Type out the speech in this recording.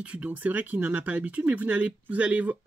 Donc c'est vrai qu'il n'en a pas l'habitude, mais vous allez.